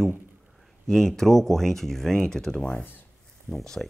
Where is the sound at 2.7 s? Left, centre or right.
Left.